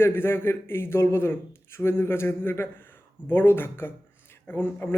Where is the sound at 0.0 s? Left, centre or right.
Left.